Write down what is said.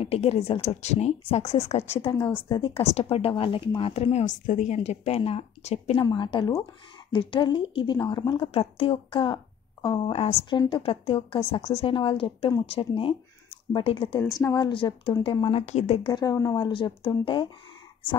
ఆటోమేటిక్గా రిజల్ట్స్ వచ్చినాయి. సక్సెస్ ఖచ్చితంగా వస్తుంది, కష్టపడ్డ వాళ్ళకి మాత్రమే వస్తుంది అని చెప్పి ఆయన చెప్పిన మాటలు లిటరల్లీ ఇవి నార్మల్గా ప్రతి ఒక్క ఆస్పిరెంట్, ప్రతి ఒక్క సక్సెస్ అయిన వాళ్ళు చెప్పే ముచ్చటనే. బట్ ఇట్లా తెలిసిన వాళ్ళు చెప్తుంటే, మనకి దగ్గర ఉన్న వాళ్ళు చెప్తుంటే.